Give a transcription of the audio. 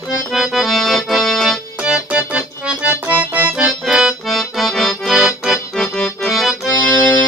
(no speech)